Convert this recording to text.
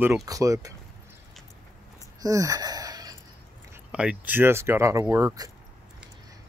Little clip. I just got out of work.